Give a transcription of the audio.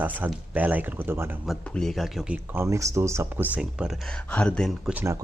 साथ साथ bell icon को दबाना मत भूलिएगा, क्योंकि कॉमिक्स तो सब कुछ सिंह पर हर दिन कुछ ना।